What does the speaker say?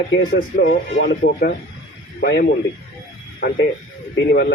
కేసెస్లో వాళ్ళకు ఒక భయం ఉంది, అంటే దీనివల్ల.